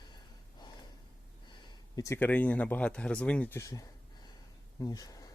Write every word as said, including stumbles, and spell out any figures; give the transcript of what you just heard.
І ці країни набагато розвинутіші, ніж.